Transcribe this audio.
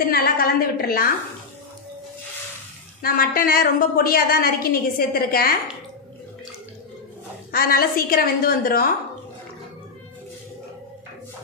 நல்லா கலந்து விட்டுடலாம். நான் மட்டனை ரொம்ப பொடியாக தான் நறுக்கி இன்றைக்கி சேர்த்துருக்கேன். அதனால் சீக்கிரம் வெந்து வந்துடும்.